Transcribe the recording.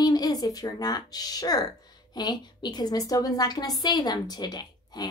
Name is if you're not sure, okay? Because Miss Dobin's not going to say them today. Okay?